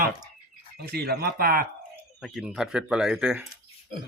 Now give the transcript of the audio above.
จังซี่ล่ะมาป่า มากินผัดเผ็ดปลาไหลเต้